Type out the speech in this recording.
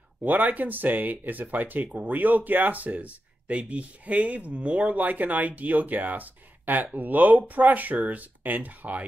What I can say is if I take real gases, they behave more like an ideal gas at low pressures and high